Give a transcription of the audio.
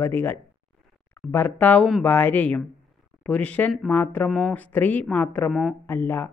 ദമ്പതികൾ, ഭർത്താവും ഭാര്യയും, പുരുഷൻ മാത്രമോ സ്ത്രീ മാത്രമോ അല്ല.